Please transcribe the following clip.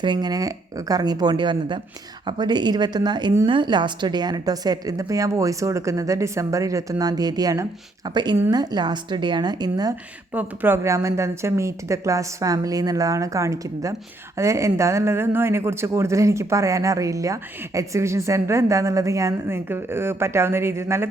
ഇങ്ങനെ കറങ്ങി പോകേണ്ടി വന്നത്. അപ്പോൾ ഒരു 21, ഇന്ന് ലാസ്റ്റ് ഡേ ആണ് കേട്ടോ. ഇന്നിപ്പോൾ ഞാൻ വോയിസ് കൊടുക്കുന്നത് ഡിസംബർ 21-ാം തീയതിയാണ്. അപ്പോൾ ഇന്ന് ലാസ്റ്റ് ഡേ ആണ്. ഇന്ന് ഇപ്പോൾ പ്രോഗ്രാം എന്താണെന്ന് വെച്ചാൽ meet the class family എന്നുള്ളതാണ് കാണിക്കുന്നത്. അത് എന്താണെന്നുള്ളതൊന്നും അതിനെക്കുറിച്ച് കൂടുതൽ എനിക്ക് പറയാനറിയില്ല. എക്സിബിഷൻ സെൻറ്റർ എന്താണെന്നുള്ളത് ഞാൻ നിങ്ങൾക്ക് പറ്റാവുന്ന രീതിയിൽ നല്ല.